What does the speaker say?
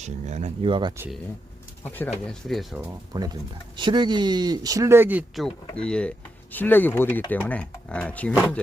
보시면은 이와 같이 확실하게 수리해서 보내드립니다. 실내기 쪽에 실내기 보드이기 때문에 지금 현재.